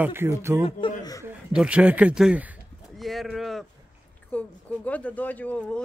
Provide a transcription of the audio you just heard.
Rakiju tu. Dočekajte ih. Jer kogod da dođe u ovu.